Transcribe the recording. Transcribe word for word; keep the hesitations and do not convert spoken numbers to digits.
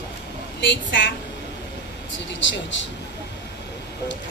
Later to the church.